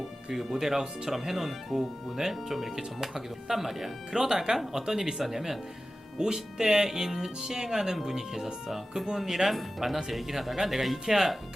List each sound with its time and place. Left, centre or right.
0.3 s speech: centre